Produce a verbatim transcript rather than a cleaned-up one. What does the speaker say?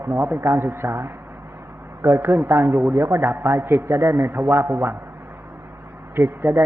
หนอเป็นการศึกษา เกิดขึ้นตั้งอยู่เดี๋ยวก็ดับไปจิตจะได้ไม่ภาวะผวัง จิตจะได้